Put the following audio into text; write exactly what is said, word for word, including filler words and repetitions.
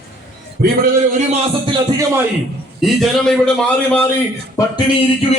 പ്രിയപ്പെട്ടവരെ, ഒരു മാസത്തിലധികമായി ഈ ജനം ഇവിടെ മാറി മാറി പട്ടിണിയിരിക്കുക.